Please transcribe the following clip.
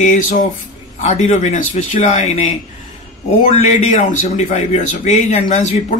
Case of arteriovenous fistula in a old lady around 75 years of age, and once we put